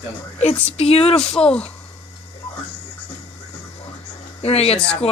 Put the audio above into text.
It's beautiful. We're gonna get squirrel.